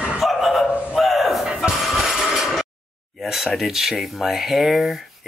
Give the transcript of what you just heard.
Yes, I did shave my hair.